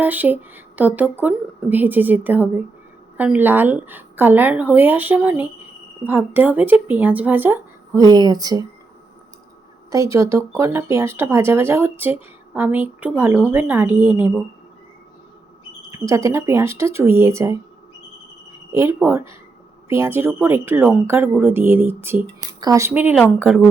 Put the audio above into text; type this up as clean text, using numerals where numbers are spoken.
আসে ততক্ষণ ভেজে যেতে হবে, কারণ লাল কালার হয়ে আসা মানে ভাবতে হবে যে পেঁয়াজ ভাজা হয়ে গেছে। তাই যতক্ষণ না পেঁয়াজটা ভাজা ভাজা হচ্ছে আমি একটু ভালোভাবে নাড়িয়ে নেব, যাতে না পেঁয়াজটা চুইয়ে যায়। এরপর পেঁয়াজের উপর একটু লঙ্কার গুঁড়ো দিয়ে দিচ্ছি, কাশ্মীরি লঙ্কার গুঁড়ো।